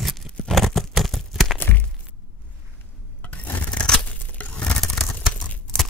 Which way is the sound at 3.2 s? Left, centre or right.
Left.